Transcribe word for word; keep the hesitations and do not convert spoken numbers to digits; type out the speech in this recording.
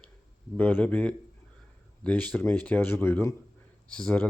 Böyle bir değiştirme ihtiyacı duydum. Sizlere